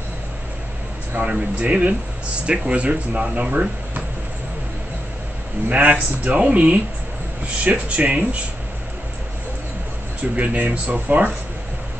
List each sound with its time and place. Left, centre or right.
1.1 s speech: right
5.7 s a man's voice: right
10.3 s speech: right